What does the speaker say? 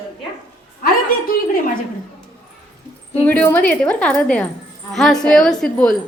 अरे ते तू इकडे माझ्याकडे. तू व्हिडिओ मध्ये येते बरं का आराध्या. हास, व्यवस्थित बोल.